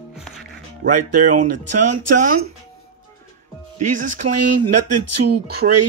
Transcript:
Right there on the tongue. These is clean, nothing too crazy.